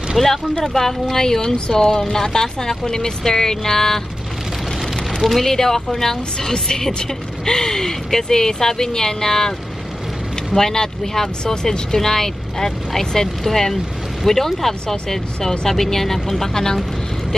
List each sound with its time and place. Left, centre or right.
0.2 s speech: centre
5.2 s speech: centre
10.5 s speech: centre